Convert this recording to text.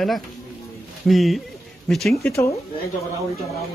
Nè. Mì trứng ít thôi. Anh cho vào rau đi, cho vào rau.